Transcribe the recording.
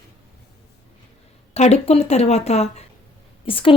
కడుక్కున్న తర్వాత ఇసుక.